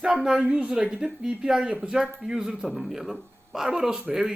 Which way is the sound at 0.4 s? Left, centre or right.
Right.